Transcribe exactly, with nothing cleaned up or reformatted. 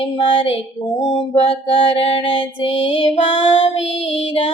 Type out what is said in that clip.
મારે કુંભકર્ણ જેવા વીરા.